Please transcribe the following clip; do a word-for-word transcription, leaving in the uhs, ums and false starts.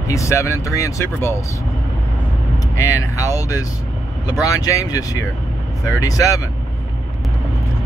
He's seven and three in Super Bowls. And how old is LeBron James this year? thirty-seven.